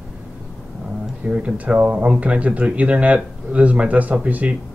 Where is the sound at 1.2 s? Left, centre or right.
Right.